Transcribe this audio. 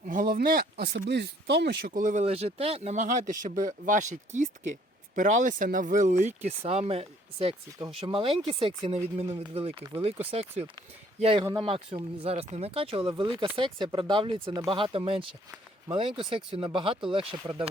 Головне особливість в тому, що коли ви лежите, намагайтеся, щоб ваші кістки впиралися на великі саме секції. Тому що маленькі секції, на відміну від великих, велику секцію, я його на максимум зараз не накачував, але велика секція продавлюється набагато менше. Маленьку секцію набагато легше продавити.